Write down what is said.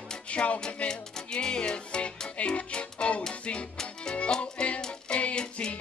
Chocolate milk, yeah, C-H-O-C-O-L-A-T.